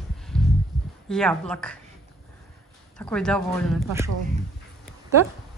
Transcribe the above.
Яблок. Такой довольный пошел. Да?